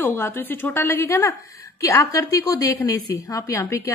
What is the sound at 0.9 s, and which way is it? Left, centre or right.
A woman's voice, left.